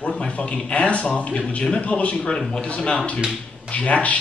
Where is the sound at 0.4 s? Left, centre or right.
Left.